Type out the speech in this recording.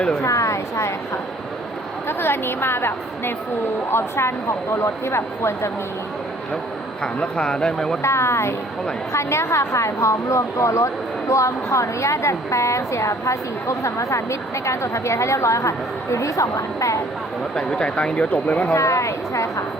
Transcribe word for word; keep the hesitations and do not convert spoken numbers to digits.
เลย ใช่ใช่ค่ะ ก็คืออันนี้มาแบบใน full option ของตัวรถที่แบบควรจะมี แล้วถามราคาได้ไหมว่า ได้ เท่าไหร่ คันเนี้ยค่ะขายพร้อมรวมตัวรถ รวมขออนุญาตดัดแปลงเสียภาษีกรมสรรพสามิตในการจดทะเบียนให้เรียบร้อยค่ะ อยู่ที่สองล้านแปด ผมว่าแต่งคือจ่ายตังค์อย่างเดียวจบเลยมั้งทอง ใช่ใช่ค่ะ